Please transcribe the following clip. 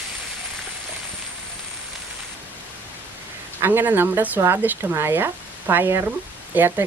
അങ്ങനെ നമ്മുടെ സ്വാദിഷ്ടമായ പയറും.